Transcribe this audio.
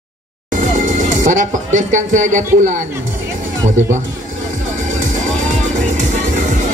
Para descansa gat ulan. O, di ba?